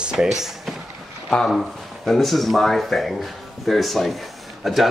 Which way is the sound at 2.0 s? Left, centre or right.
Centre.